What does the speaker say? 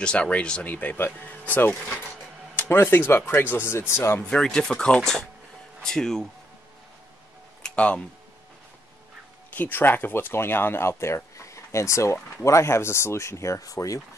Just outrageous on eBay. But so one of the things about Craigslist is it's very difficult to keep track of what's going on out there. And so what I have is a solution here for you.